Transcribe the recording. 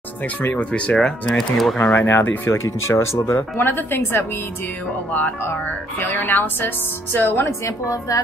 So thanks for meeting with me, Sarah. Is there anything you're working on right now that you feel like you can show us a little bit of? One of the things that we do a lot are failure analysis. So one example of that